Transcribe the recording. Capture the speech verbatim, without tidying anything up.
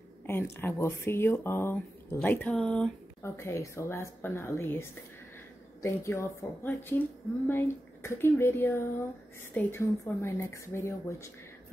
And I will see you all later. Okay, so last but not least, thank you all for watching my cooking video. Stay tuned for my next video, which